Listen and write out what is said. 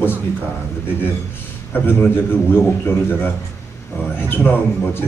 었으니까. 근데 이제 한편으로 이제 그 우여곡절을 제가 헤쳐나온 뭐 제.